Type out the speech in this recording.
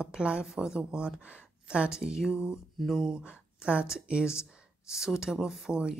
Apply for the one that you know that is suitable for you.